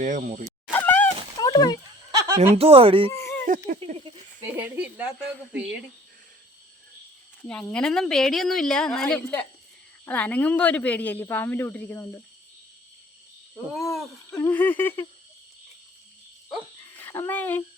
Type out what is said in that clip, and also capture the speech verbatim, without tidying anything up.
വേഗം മുറി. എന്തുവാടി? പേടിയില്ലാത്തവർക്ക് പേടി. അങ്ങനൊന്നും പേടിയൊന്നുമില്ല, എന്നാലും അത് അനങ്ങുമ്പോ ഒരു പേടിയല്ലേ പാമ്പിന്റെ കൂട്ടിരിക്കുന്നുണ്ട്. അമ്മേ.